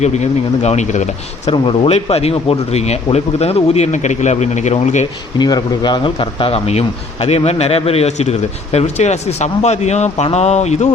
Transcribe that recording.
அப்படிங்கிறது நீங்கள் வந்து கவனிக்கிறது இல்லை. சார் உங்களோட உழைப்பு அதிகமாக போட்டுட்ருக்கீங்க, உழைப்புக்கு தகுந்த ஊதியம் என்ன கிடைக்கல அப்படின்னு நினைக்கிறவங்களுக்கு இனி வரக்கூடிய காலங்கள் கரெக்டாக அமையும். அதே மாதிரி நிறைய பேர் யோசிச்சுட்டு இருக்குது, சார் விருச்சிக ராசி சம்பாத்தியம் பணம் இதுவும்.